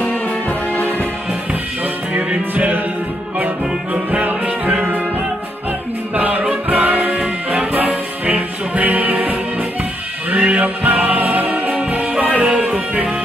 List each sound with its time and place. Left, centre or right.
0.0 s music: left
2.1 s music: right
6.1 s music: right
12.4 s music: right